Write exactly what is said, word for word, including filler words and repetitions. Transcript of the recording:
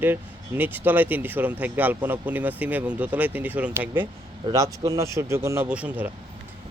নিচতলায় তিনটি শোরুম থাকবে আলপনা, পূর্ণিমা, সিমে এবং দোতলায় তিনটি শোরুম থাকবে রাজকন্যা, সূর্যকন্যা, বসুন্ধরা।